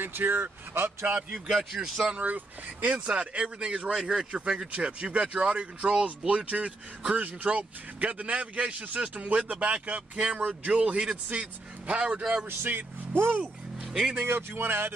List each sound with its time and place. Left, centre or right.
0.0 s speech: right
1.5 s a man's voice: centre
2.1 s speech: right
3.5 s speech: right
3.9 s speech: centre
4.3 s speech: right
12.2 s speech: centre
12.4 s speech: right